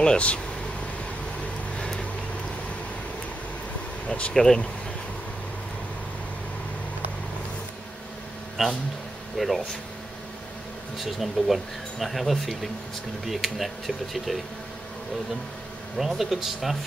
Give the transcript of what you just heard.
Let's get in. And we're off. This is number one. And I have a feeling it's going to be a connectivity day. Well, then, rather good staff.